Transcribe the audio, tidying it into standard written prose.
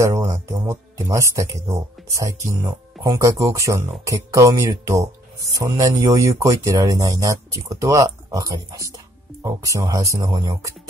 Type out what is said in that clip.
だろうなんて思ってましたけど、最近の本格オークションの結果を見ると、そんなに余裕こいてられないなっていうことは分かりました。オークションハウスの方に送っ